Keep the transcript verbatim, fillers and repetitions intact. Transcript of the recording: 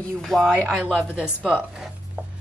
You why I love this book.